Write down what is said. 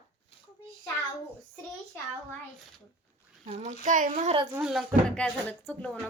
Shahu, Shri Shahu high school. हा, मग काय महाराज म्हणलं, कुठं काय झालं, चुकलं म्हणून.